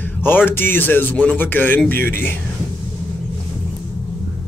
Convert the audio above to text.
Hortiz has one-of-a-kind beauty.